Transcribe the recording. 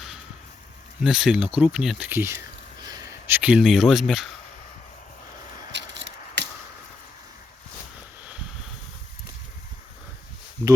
Не сильно крупні, такий шкільний розмір.